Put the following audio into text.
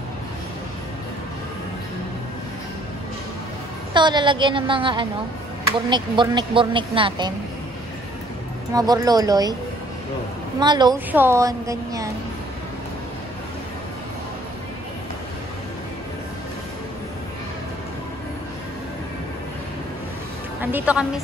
Ito, lalagyan ng mga ano, burnik, burnik, burnik natin. Mga borloloy. Mga lotion, ganyan. Andito kami.